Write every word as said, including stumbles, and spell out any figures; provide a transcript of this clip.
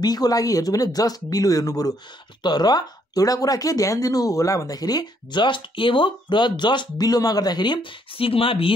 बीको लागि हेर्छु भने जस्ट बिलो हेर्नु पऱ्यो। र एउटा कुरा के ध्यान दिनु होला भन्दाखेरि जस्ट एबोभ र जस्ट बिलोमा गर्दाखेरि सिग्मा भी।